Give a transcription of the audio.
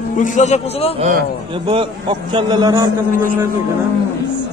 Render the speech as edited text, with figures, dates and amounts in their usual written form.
Ho'kiz olacakmısınlar? Bu oq kallaları arkasını ko'rishingiz mumkin.